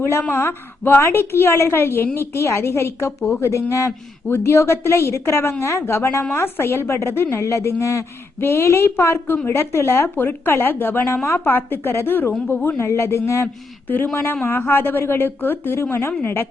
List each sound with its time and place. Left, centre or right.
0.0 s a woman's voice: left
13.8 s a woman's voice: left